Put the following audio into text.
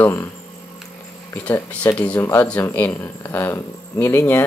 Bisa di zoom out, zoom in. Milihnya.